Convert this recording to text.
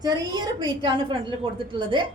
ചെറിയൊരു പ്ലീറ്റ് ആണ് ഫ്രണ്ടിൽ കൊടുത്തിട്ടുള്ളത്.